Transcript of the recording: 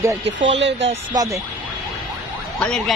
আর কি, ফলের গাছ বাদে। ফলের গাছ।